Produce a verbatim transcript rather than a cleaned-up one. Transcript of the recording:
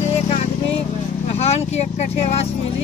एक आदमी हन की एक कट्ठे आवास मिली।